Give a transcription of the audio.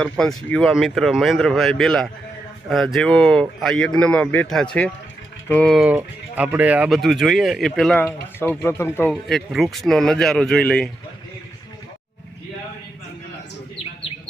સરપંચ યુવા મિત્ર મહેન્દ્રભાઈ બેલા જેઓ આ યજ્ઞમાં બેઠા છે. તો આપણે આ બધું જોઈએ એ પહેલાં સૌ પ્રથમ તો એક વૃક્ષનો નજારો જોઈ લઈએ.